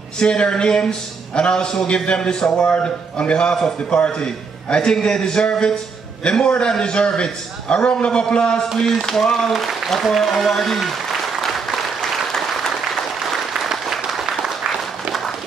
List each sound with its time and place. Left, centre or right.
0.2 s a man's voice: centre
11.4 s applause: centre